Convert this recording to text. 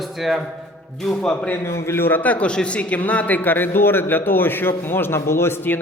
Дюфа преміум велюр, а також і всі кімнати, коридори для того, щоб можна було стіни.